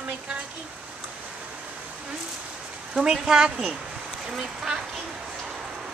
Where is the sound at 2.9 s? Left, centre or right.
Centre.